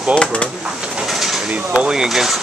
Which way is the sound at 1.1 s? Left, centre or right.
Centre.